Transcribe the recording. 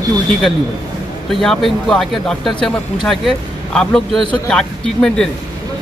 की उल्टी कर ली भाई। तो यहाँ पे इनको आके डॉक्टर से मैं पूछा कि आप लोग जो है सो क्या ट्रीटमेंट दे रहे।